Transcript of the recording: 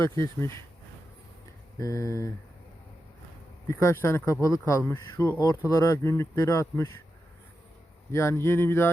Kesmiş. Birkaç tane kapalı kalmış. Şu ortalara günlükleri atmış. Yani yeni bir daha.